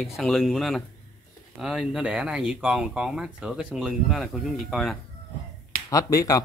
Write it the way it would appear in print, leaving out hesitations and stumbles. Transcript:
Săn lưng của nó nè. Đó, nó đẻ nó ăn nhĩ con mà con mát sữa cái săn lưng của nó là cô chú chị coi nè. Hết biết không?